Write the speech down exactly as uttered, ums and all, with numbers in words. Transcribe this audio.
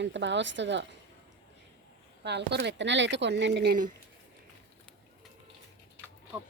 ఎంత బాగా వస్తుందో. పాలకూర విత్తనాలు అయితే కొనండి నేను. పప్పు.